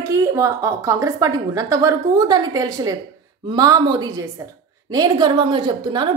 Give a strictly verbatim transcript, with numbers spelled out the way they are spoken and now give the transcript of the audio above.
Congress party ఉన్నంత వరకు దాన్ని తేల్చలేదు, మా మోదీ చేశారు. నేను గర్వంగా చెప్తున్నాను.